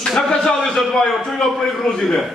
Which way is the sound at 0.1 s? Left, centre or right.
Centre.